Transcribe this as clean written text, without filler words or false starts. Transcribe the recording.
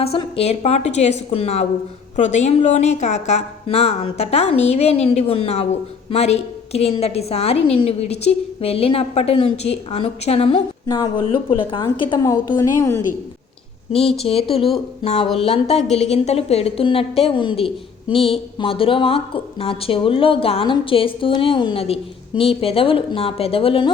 ఏర్పాటు చేసుకున్నావు. హృదయంలోనే కాక నా అంతటా నీవే నిండి వున్నావు. మరి క్రిందటిసారి నిన్ను విడిచి వెళ్ళినప్పటి నుంచి అనుక్షణమూ నా ఒళ్ళు పులకాంకితమవుతూనే వుంది. నీ చేతులు నా ఒళ్ళంతా గిలిగింతలు పెడుతున్నట్టే వుంది. నీ మధురవాక్కు నా చెవుల్లో గానం చేస్తూనే వున్నది. నీ పెదవులు నా పెదవులను.